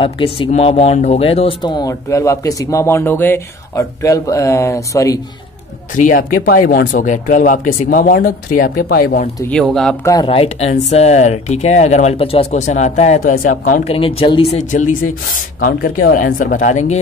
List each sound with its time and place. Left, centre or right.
0.0 s speech: left
5.9 s speech: left
9.4 s speech: centre
10.1 s speech: left